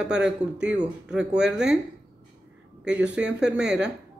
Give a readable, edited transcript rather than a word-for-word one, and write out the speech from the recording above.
Para el cultivo. Recuerden que yo soy enfermera.